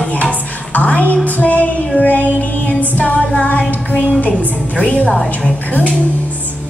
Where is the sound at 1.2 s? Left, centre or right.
Left.